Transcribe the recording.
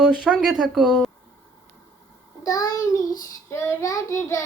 সঙ্গে থাকো।